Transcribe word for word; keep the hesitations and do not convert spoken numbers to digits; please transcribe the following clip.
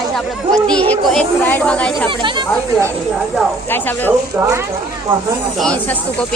આપણે બધી એકો એક રાઈડમાં ગાઈસ આપણે ગાઈસ આપણે ઈ સસ્તું કોપી.